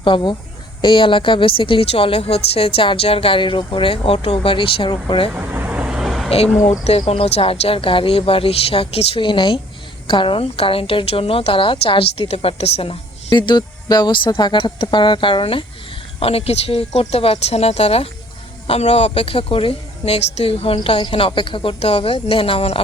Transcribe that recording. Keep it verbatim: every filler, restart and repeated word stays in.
পাবো। এই এলাকা বেসিক্যালি চলে হচ্ছে চার্জার গাড়ির উপরে, অটো বা রিক্সার উপরে। এই মুহূর্তে কোনো চার্জার গাড়ি বা রিক্সা কিছুই নেই, কারণ কারেন্টের জন্য তারা চার্জ দিতে পারতেছে না। বিদ্যুৎ ব্যবস্থা থাকা থাকতে পারার কারণে অনেক কিছুই করতে পারছে না তারা। আমরাও অপেক্ষা করি, নেক্সট দুই ঘন্টা এখানে অপেক্ষা করতে হবে, দেন আমার।